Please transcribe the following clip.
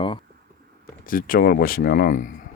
뒤쪽을 보시면은.